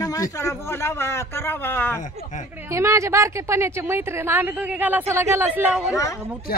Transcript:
माणसाला बोलावा करावा. हे माझे बारकेपणाचे मैत्रीण, आम्ही दोघे गलासाला गलास लावून.